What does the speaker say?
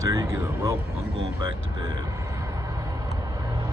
There you go. Well, I'm going back to bed.